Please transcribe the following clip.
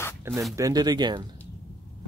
and then bend it again.